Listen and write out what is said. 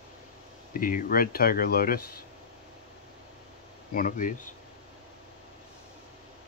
The Red Tiger Lotus, one of these.